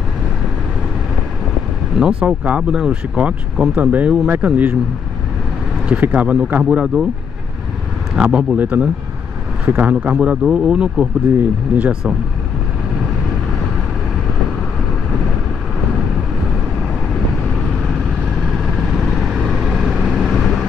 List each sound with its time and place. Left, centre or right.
2.0 s speech: centre
5.9 s speech: right
8.2 s speech: centre
18.8 s vehicle: centre